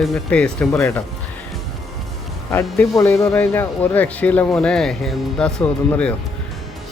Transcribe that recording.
ഇതിന്റെ ടേസ്റ്റും പറയട്ടോ. അടിപൊളി എന്ന് പറഞ്ഞു കഴിഞ്ഞാൽ ഒരു രക്ഷയില്ല മോനെ. എന്താ സുഖമെന്നറിയോ?